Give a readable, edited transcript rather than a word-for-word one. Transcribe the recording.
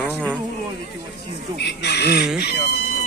Ага. Білоголові ті от ці довго. Мгм.